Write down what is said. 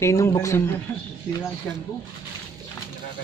Nung buksan mo. Sira tiyan ko.